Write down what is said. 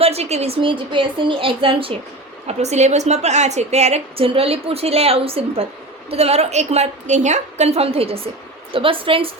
છે કે 20મી જીપીએસસીની એક્ઝામ છે, આપણો સિલેબસમાં પણ આ છે. ક્યારેક જનરલી પૂછી લે આવું સિમ્પલ, તો તમારો એક માર્ક અહીંયા કન્ફર્મ થઈ જશે. તો બસ ફ્રેન્ડ્સ.